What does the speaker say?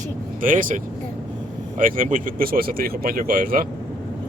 10? Да. А як не будуть підписуватися, ти їх обматюкаєш, да?